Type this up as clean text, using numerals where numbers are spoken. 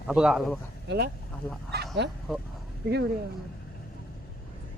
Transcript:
हा बघा, आला बघा. आला? आला. हा? हो. ठीक आहे, व्हिडिओ.